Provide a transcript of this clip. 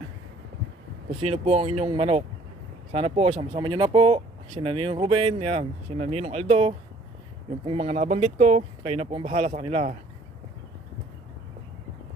Kung sino po ang inyong manok. Sana po sama-sama nyo na po sina Ninong Ruben, yan, sina Ninong Aldo, yung pong mga nabanggit ko, kayo na po ang bahala sa kanila.